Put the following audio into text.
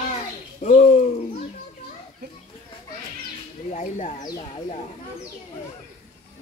आईला आईला आईला.